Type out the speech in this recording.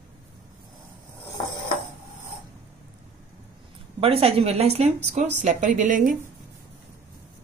बड़े साइज में बेलना है इसलिए हम इसको स्लैब पर ही बेलेंगे।